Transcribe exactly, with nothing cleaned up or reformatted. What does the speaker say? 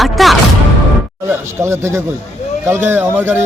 কালকে থেকে কই, কালকে আমার গাড়ি।